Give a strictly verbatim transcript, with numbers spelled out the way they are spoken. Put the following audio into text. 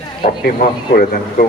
আপনি মাফ করে দেন।